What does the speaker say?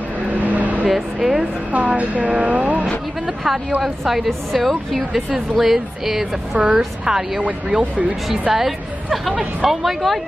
This is Fargo. Even the patio outside is so cute. This is Liz's first patio with real food, she says. Oh my god,